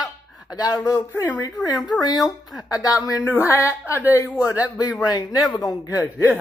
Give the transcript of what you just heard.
I got a little trimmy trim trim. I got me a new hat. I tell you what, that beaver ain't never gonna catch this.